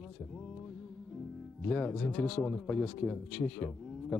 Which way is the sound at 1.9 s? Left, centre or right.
Centre.